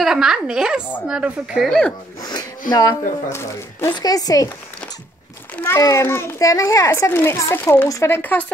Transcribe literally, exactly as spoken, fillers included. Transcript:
Er da meget næs, når du er forkølet. Nå, nu skal jeg se. Øhm, denne her er så den mindste pose, for den koster.